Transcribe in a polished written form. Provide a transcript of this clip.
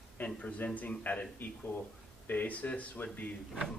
And presenting at an equal basis would be